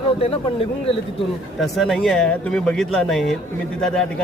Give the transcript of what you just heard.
होते ना, पण निघून गेले तिथून. तसं नाही आहे, तुम्ही बघितलं नाही, तुम्ही तिथं त्या ठिकाणी.